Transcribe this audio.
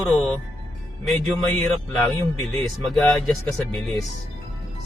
Medyo mahirap lang yung bilis. Mag-a-adjust ka sa bilis.